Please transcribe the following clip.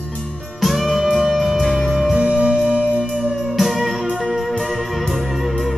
(no speech)